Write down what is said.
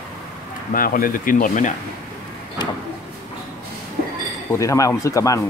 มาคนเดียวจะกินหมดไหมเนี่ย ครับ ปกติทำไมผมซื้อกลับบ้าน